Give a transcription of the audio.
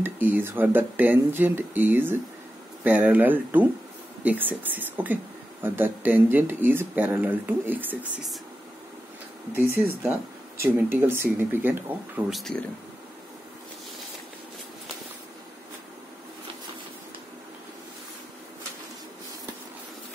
Is where the tangent is parallel to x-axis. Okay, where the tangent is parallel to x-axis. This is the geometrical significance of Rolle's theorem.